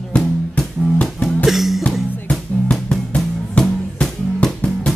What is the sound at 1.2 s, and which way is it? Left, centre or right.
Music, centre.